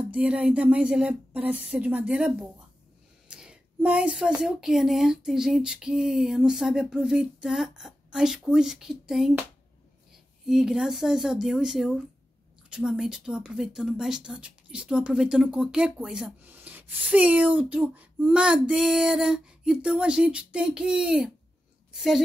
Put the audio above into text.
Madeira, ainda mais ela parece ser de madeira boa. Mas fazer o quê, né? Tem gente que não sabe aproveitar as coisas que tem. E graças a Deus eu ultimamente estou aproveitando bastante. Estou aproveitando qualquer coisa. Feltro, madeira. Então a gente tem que... Se a gente